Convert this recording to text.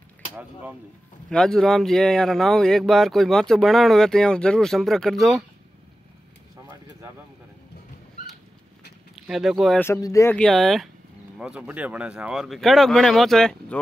राजू राम जी। राजू राम जी है यांरा नाम। एक बार कोई मोचो बनाणो है तो यहाँ जरूर संपर्क करजो। ये देखो, ये सब्जी देख गया है। मोचो बढ़िया बणे से और भी। कड़क बणे मोचो है।